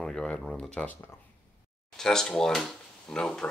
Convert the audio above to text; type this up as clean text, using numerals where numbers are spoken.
I'm going to go ahead and run the test now. Test one, no problem.